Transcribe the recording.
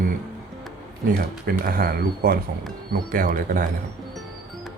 นี่ครับเป็นอาหารลูกป้อนของนกแก้วเลยก็ได้นะครับ